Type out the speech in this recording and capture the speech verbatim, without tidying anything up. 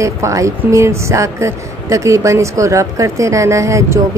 Five minutes तक तकरीबन इसको रब करते रहना है। जो भी।